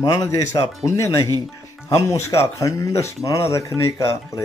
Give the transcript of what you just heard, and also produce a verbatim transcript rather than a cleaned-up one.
स्मरण जैसा पुण्य नहीं। हम उसका अखंड स्मरण रखने का।